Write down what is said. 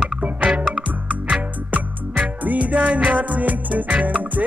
Lead I not into temptation.